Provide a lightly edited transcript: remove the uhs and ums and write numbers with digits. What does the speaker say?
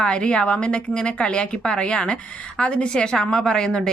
ഭാര്യയാവാമെന്നൊക്കെ ഇങ്ങനെ കളിയാക്കി പറയാണ്. അതിനുശേഷം അമ്മ പറയുന്നുണ്ട്,